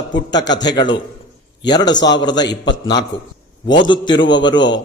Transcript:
ಪುಟ್ಟ ಕಥೆಗಳು 2024. ಓದುತ್ತಿರುವವರು.